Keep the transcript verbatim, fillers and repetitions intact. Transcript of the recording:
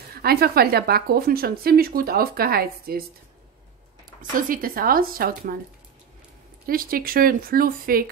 Einfach weil der Backofen schon ziemlich gut aufgeheizt ist. So sieht es aus, schaut mal. Richtig schön fluffig.